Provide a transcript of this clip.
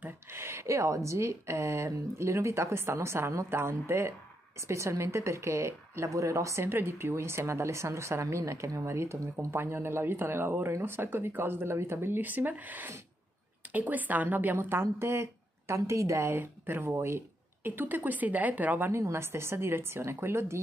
E oggi le novità quest'anno saranno tante, specialmente perché lavorerò sempre di più insieme ad Alessandro Saramin, che è mio marito, mio compagno nella vita, nel lavoro, in un sacco di cose della vita bellissime. E quest'anno abbiamo tante, tante idee per voi. E tutte queste idee però vanno in una stessa direzione, quello di